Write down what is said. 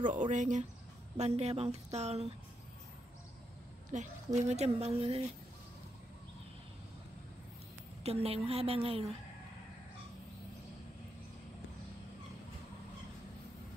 Rộ ra nha, banh ra bông to luôn. Đây, nguyên cái chùm bông như thế này. Chùm này cũng 2-3 ngày rồi.